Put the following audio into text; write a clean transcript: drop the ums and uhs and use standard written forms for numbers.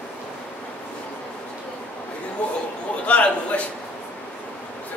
مو طالع المباشر.